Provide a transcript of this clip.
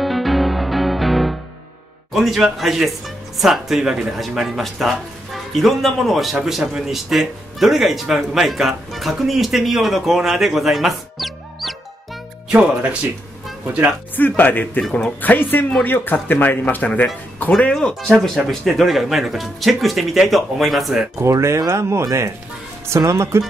こんにちは、ハイジです。さあ、というわけで始まりました。いろんなものをしゃぶしゃぶにしてどれが一番うまいか確認してみようのコーナーでございます。今日は私、こちらスーパーで売ってるこの海鮮盛りを買ってまいりましたので、これをしゃぶしゃぶしてどれがうまいのかちょっとチェックしてみたいと思います。これはもうね、そのまま食っ